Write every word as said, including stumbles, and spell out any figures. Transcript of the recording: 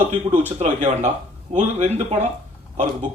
தூக்கிட்டு உச்சத்தில் வைக்க வேண்டாம். ஒரு ரெண்டு படம் அவருக்கு புக்.